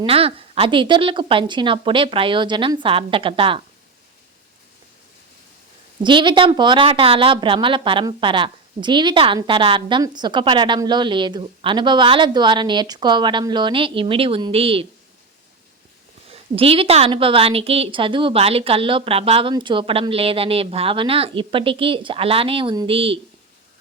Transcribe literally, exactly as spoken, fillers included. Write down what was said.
అది ఇతరులకు పంచినప్పుడే ప్రయోజనం, సార్థకత. జీవితం పోరాటాల, భ్రమల పరంపర. జీవిత అంతరార్థం సుఖపడడంలో లేదు, అనుభవాల ద్వారా నేర్చుకోవడంలోనే ఇమిడి ఉంది. జీవిత అనుభవానికి చదువు బాలికల్లో ప్రభావం చూపడం లేదనే భావన ఇప్పటికీ అలానే ఉంది.